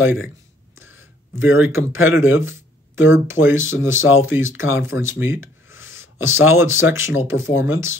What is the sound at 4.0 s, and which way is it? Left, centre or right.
Speech, left.